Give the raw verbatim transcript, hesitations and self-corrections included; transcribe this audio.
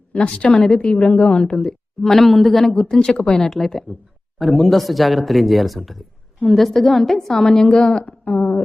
నష్టం అనేది తీవ్రంగా ఉంటుంది మనం ముందుగానే గుర్తించకపోయినట్లయితే. మరి ముందస్తు జాగ్రత్తలు ఏం చేయాల్సి ఉంటుంది? ముందస్తుగా అంటే సామాన్యంగా ఆ,